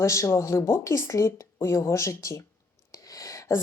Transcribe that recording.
Залишило глибокий слід у його житті.